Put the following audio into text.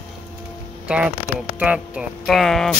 Ta, ta, ta, ta, ta.